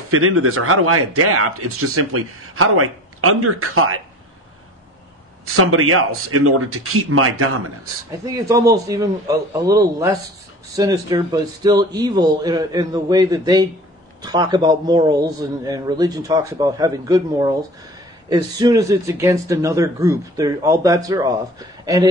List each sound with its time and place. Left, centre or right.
0.1 s speech: right
5.4 s speech: right
8.3 s a man's voice: centre